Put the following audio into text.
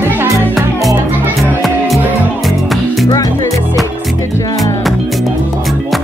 Right through the six. Good job.